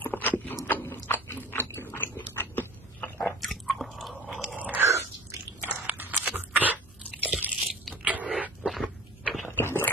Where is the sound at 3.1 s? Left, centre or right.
Centre.